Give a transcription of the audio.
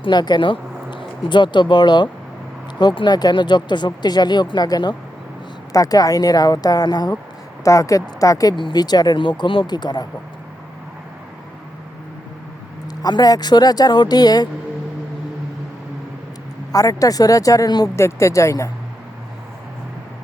না কেন, যত বড় হোক না কেন, যত শক্তিশালী হোক না কেন, তাকে আইনের আওতায় আনা হোক, তাকে তাকে বিচারের মুখোমুখি করা হোক। আমরা এক স্বৈরাচার হটিয়ে আরেকটা স্বৈরাচারের মুখ দেখতে চাই না।